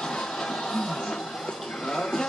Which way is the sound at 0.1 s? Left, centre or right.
Centre.